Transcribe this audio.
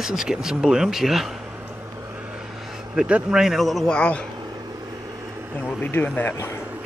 This one's getting some blooms, yeah. If it doesn't rain in a little while, then we'll be doing that.